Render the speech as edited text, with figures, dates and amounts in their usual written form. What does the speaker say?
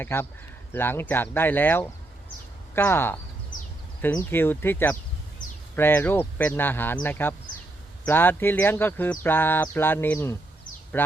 นะครับ หลังจากได้แล้ว ก็ ถึงคิวที่จะ แปรรูปเป็นอาหารนะครับ ปลาที่เลี้ยงก็คือปลานิล ปลา